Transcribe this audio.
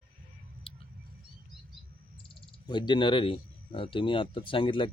वैद्य नरहरी, तुम्ही आत्ताच सांगितलं.